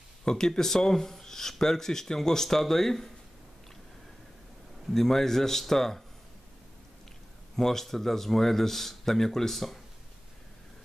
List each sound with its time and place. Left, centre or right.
0.2 s speech: centre
4.9 s speech: centre
7.5 s speech: centre